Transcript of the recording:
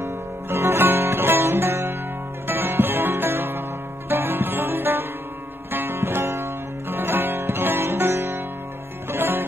(no speech)